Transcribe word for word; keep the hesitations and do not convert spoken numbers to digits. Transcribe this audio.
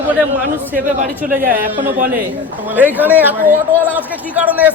বলে মানুষ সেবে বাড়ি চলে যায়, এখনো বলে। এইখানে এত অটোওয়ালা আজকে কি কারণে?